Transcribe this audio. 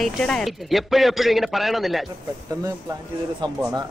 എപ്പോഴും എപ്പോഴും ഇങ്ങനെ പറയണമെന്നില്ല. പെട്ടെന്ന് പ്ലാൻ ചെയ്തൊരു സംഭവമാണ്.